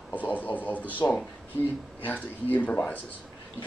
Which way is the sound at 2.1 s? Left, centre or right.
Left.